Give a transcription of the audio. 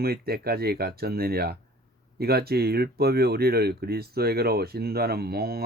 때까지 갇혔느니라. 이같이 율법이 우리를 그리스도에게로 인도하는.